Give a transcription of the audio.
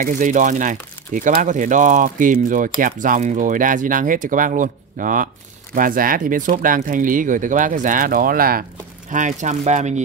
Cái dây đo như này thì các bác có thể đo kìm rồi kẹp dòng rồi đa di năng hết cho các bác luôn. Đó. Và giá thì bên shop đang thanh lý gửi tới các bác cái giá đó là 230.000.